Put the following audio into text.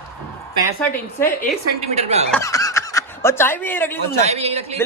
65 inch से 1 centimetre पे आ गया। और चाय भी यही रख ली तुमने? चाय भी यही रख ली।